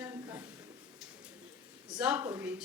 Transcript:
Заповідь.